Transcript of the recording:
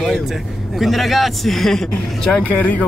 Quindi ragazzi, c'è anche Enrico.